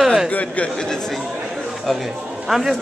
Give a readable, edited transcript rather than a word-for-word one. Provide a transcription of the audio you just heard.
Good, good, good to see you. Okay. I'm just.